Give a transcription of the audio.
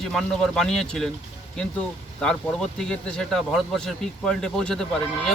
মান্যবর বানিয়েছিলেন, কিন্তু তার পরবর্তী ক্ষেত্রে সেটা ভারতবর্ষের পিক পয়েন্টে পৌঁছাতে পারেনি।